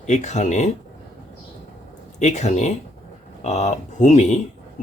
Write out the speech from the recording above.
এখানে ভূমি।